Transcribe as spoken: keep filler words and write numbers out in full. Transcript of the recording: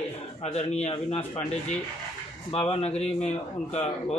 आदरणीय अविनाश पांडे जी बाबा नगरी में उनका बहुत।